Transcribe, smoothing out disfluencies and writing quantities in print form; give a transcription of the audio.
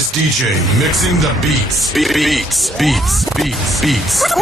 DJ mixing the beats. Beats, beats, beats, beats.